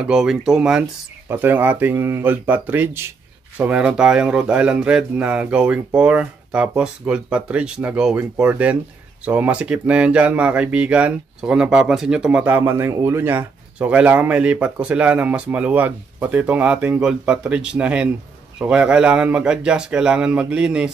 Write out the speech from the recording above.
Going 2 months. Pati yung ating Gold Partridge. So meron tayong Rhode Island Red na going 4, tapos Gold Partridge na going 4 din. So masikip na yan dyan mga kaibigan. So kung napapansin nyo, tumatama na yung ulo niya. So kailangan mailipat ko sila ng mas maluwag. Pati itong ating Gold Partridge na hen. So kaya kailangan mag-adjust, kailangan maglinis.